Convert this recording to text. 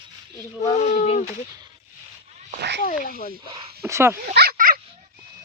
সর।